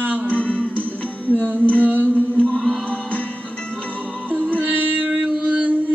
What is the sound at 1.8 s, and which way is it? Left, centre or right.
Music, right.